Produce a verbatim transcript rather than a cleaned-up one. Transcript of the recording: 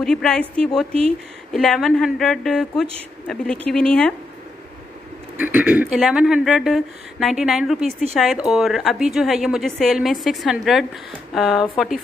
पूरी प्राइस थी वो थी इलेवन हंड्रेड कुछ, अभी लिखी हुई नहीं है, eleven hundred ninety nine rupees थी शायद। और अभी जो है ये मुझे सेल में six hundred forty.